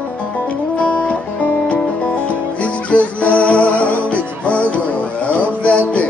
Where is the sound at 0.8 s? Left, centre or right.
Left.